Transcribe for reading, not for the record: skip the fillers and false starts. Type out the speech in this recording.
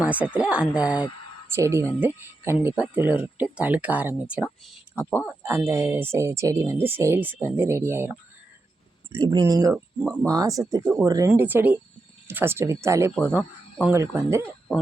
மாதத்துல அந்த செடி வந்து கண்டிப்பாக துளிர்விட்டு தழுக்க ஆரம்பிச்சிடும். அப்போது அந்த செடி வந்து சேல்ஸுக்கு வந்து ரெடி ஆயிடும். இப்படி நீங்கள் மாதத்துக்கு ஒரு 2 செடி ஃபஸ்ட்டு விற்றாலே போதும், உங்களுக்கு வந்து.